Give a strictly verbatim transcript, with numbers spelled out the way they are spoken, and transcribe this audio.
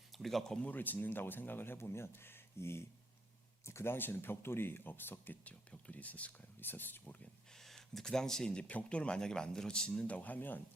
우리가 건물을 짓는다고 생각을 해보면 이 그 당시에는 벽돌이 없었겠죠. 벽돌이 있었을까요? 있었을지 모르겠네요. 근데 그 당시에 이제 벽돌을 만약에 만들어 짓는다고 하면.